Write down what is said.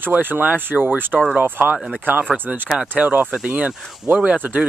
Situation last year where we started off hot in the conference and then just kind of tailed off at the end. What do we have to do